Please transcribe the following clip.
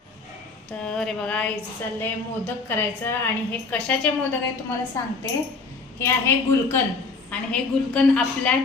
तर हे बघा, आईचं चाललंय मोदक करायचं. आणि हे कशाचे मोदक आहे तुम्हाला सांगते. हे आहे गुलकंद आणि हे गुलकंद आपल्या.